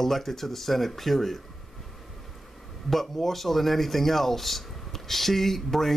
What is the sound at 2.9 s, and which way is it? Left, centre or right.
Speech, centre.